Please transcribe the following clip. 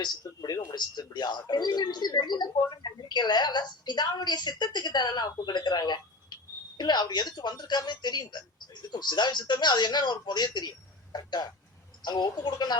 சித்தத்தின்படி உம்முடைய சித்தத்தின்படி ஆக கடவுள். வெளியில விட்டு வெளியில போகணும்னு நினைக்கல. ஆனா பிதாவுடைய சித்தத்துக்கு தானே ஒப்பு கொடுக்குறாங்க. இல்ல, அவர் எதுக்கு வந்திருக்காருன்னே தெரியும். எதுக்கு சிதாவி சித்தமே அது என்னன்னு ஒரு முதலே தெரியும். கரெக்டா? அங்க ஒப்பு கொடுக்கணும்.